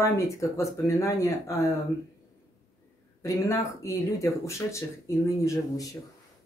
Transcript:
Память, как воспоминание о временах и людях, ушедших и ныне живущих.